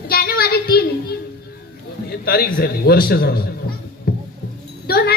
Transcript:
जानेवारी 3. हे तारीख झाली, वर्ष सांगा. दोन.